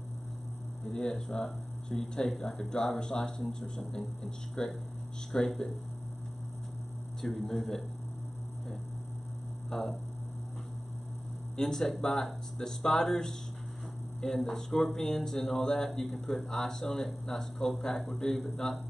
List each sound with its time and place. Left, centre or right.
0.8 s speech: centre
7.2 s speech: centre
9.7 s speech: centre
11.5 s speech: centre
18.0 s a man's voice: left
18.6 s speech: centre